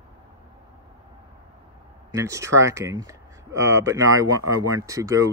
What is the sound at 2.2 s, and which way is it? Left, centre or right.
Speech, centre.